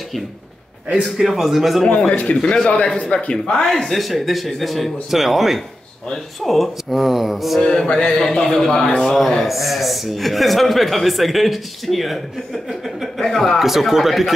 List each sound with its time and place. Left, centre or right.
1.0 s a man's voice: centre
2.0 s speech: left
2.5 s speech: left
3.6 s a man's voice: centre
7.6 s a man's voice: left
9.4 s a man's voice: centre
13.3 s a man's voice: centre
13.6 s a man's voice: centre